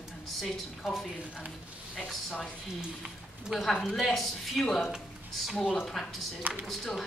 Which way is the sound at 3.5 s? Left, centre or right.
Centre.